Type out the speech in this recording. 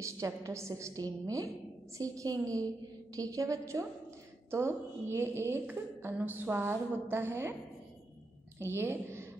इस चैप्टर 16 में सीखेंगे। ठीक है बच्चों, तो ये एक अनुस्वार होता है। ये।